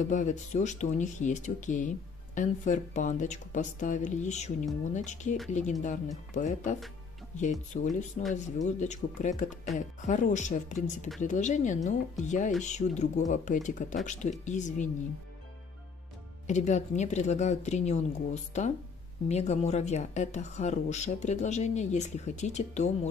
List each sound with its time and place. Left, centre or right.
0.1 s speech: left
16.4 s speech: left